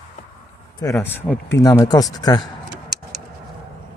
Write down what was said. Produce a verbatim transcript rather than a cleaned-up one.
Teraz odpinamy kostkę.